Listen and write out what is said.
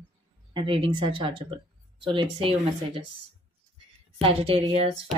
And readings are chargeable. So let's say your messages. Sagittarius.